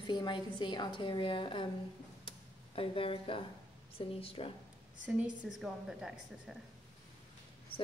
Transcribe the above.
Female, you can see arteria ovarica sinistra. Sinistra's gone, but Dexter's here. So